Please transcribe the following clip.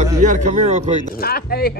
You gotta come here real quick. Hi.